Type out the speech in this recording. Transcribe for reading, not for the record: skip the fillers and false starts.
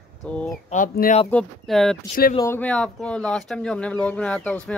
तो आपने आपको पिछले व्लॉग में आपको लास्ट टाइम जो हमने व्लॉग बनाया था उसमें।